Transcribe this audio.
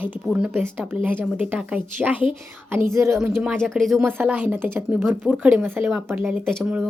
ती पूर्ण पेस्ट आपल्याला ह्याच्यामध्ये टाकायची आहे. आणि जर म्हणजे माझ्याकडे जो मसाला आहे ना, त्याच्यात मी भरपूर खडे मसाले वापरलेले, त्याच्यामुळे.